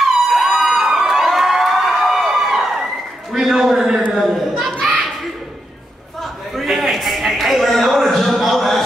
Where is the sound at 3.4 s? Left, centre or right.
Centre.